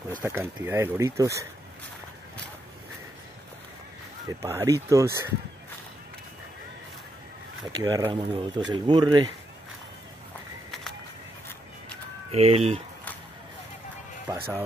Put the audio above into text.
Con esta cantidad de loritos, de pajaritos. Aquí agarramos nosotros el gurre. El pasado.